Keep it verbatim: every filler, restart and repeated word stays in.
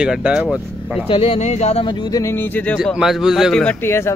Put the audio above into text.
गड्ढा है बहुत बड़ा। चलिए नहीं ज्यादा मजबूत नहीं, नीचे देखो मजबूत देख मट्टी है सब।